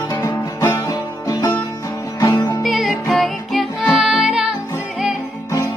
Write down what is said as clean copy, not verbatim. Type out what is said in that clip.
दिल का ये क्या राज है।